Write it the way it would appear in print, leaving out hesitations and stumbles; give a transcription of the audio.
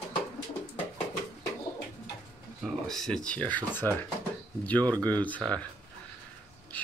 Все чешутся, дергаются.